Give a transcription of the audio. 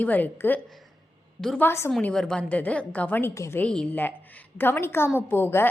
முனிவருக்கு துர்வாச முனிவர் வந்தது கவனிக்கவே இல்லை. கவனிக்காம போக.